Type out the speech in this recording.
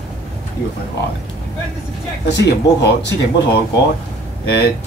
呢個廢話嚟。千祈唔好同我講。